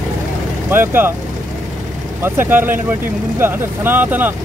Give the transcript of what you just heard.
మా యొక్క మత్స్యకారులైనటువంటి ముందుగా అంటే సనాతన.